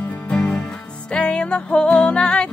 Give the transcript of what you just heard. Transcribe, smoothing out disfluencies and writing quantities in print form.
Staying the whole night.